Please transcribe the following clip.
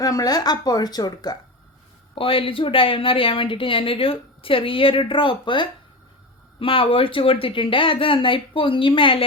നമ്മൾ അപ്പം ഒഴിച്ചു കൊടുക്കുക. ഓയിൽ ചൂടായോന്ന് അറിയാൻ വേണ്ടിയിട്ട് ഞാനൊരു ചെറിയൊരു ഡ്രോപ്പ് മാവ് ഒഴിച്ച് കൊടുത്തിട്ടുണ്ട്. അത് നന്നായി പൊങ്ങി മേലെ.